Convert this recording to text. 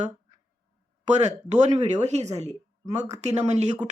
परत दोन व्हिडिओ ही झाली. मग तिनं म्हणली, ही कुठं?